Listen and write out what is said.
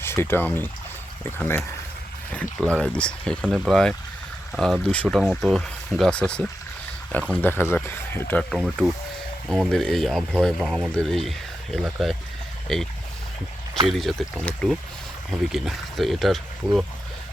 সেটা আমি এখানে লাগাই দিছি। এখানে প্রায় 200টার মতো গাছ আছে। এখন দেখা যাক এটা টমেটো আমাদের এই আবহাওয়ায় বা আমাদের এই এলাকায় এই চেরি জাতের টমেটো হবে কিনা। তো এটার পুরো